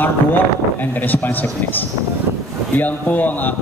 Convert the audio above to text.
Hard work and responsiveness. Yan po ang